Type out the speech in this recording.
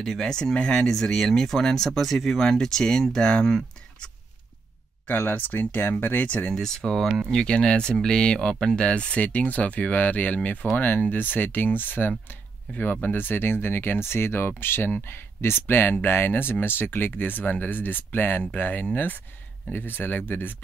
The device in my hand is a Realme phone, and suppose if you want to change the color screen temperature in this phone, you can simply open the settings of your Realme phone, and in the settings, if you open the settings, then you can see the option display and brightness. You must click this one, there is display and brightness, and if you select the display